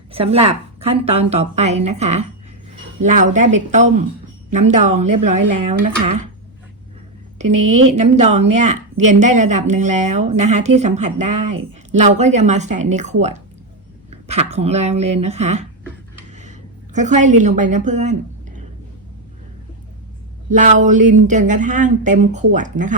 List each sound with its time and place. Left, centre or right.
0.1 s a woman's voice: centre
5.3 s speech: right
5.6 s speech: right
7.4 s a woman's voice: right
7.9 s speech: centre
11.3 s speech: right
11.9 s speech: centre
14.5 s speech: centre
16.4 s a sound: right
17.4 s a woman's voice: right
20.5 s speech: right